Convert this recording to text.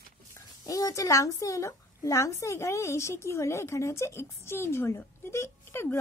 এই হচ্ছে লাংসে এলো, লাংসে এখানে এসে কি হলো, এখানে হচ্ছে এক্সচেঞ্জ হলো। যদি এটা।